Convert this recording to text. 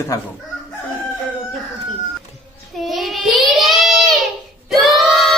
থাকো। 3, 2।